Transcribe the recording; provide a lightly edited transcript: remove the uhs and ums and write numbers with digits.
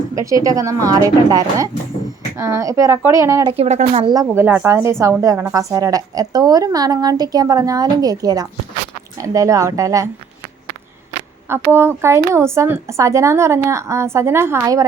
ബെഡ്ഷീറ്റൊക്കെ ഒന്ന് മാറിയിട്ടുണ്ടായിരുന്നേ. ഇപ്പോൾ റെക്കോർഡ് ചെയ്യണതിനിടയ്ക്ക് ഇവിടെ കിടന്ന് നല്ല പുകലാട്ടോ. അതിന്റെ സൗണ്ട് കേൾക്കണം കസേരയുടെ. എത്തോരം അനങ്ങാണ്ടിരിക്കാൻ പറഞ്ഞാലും കേൾക്കുകയില്ല. എന്തായാലും ആവട്ടെ അല്ലേ. അപ്പോൾ കഴിഞ്ഞ ദിവസം സജന എന്ന് പറഞ്ഞ സജന ഹായ്.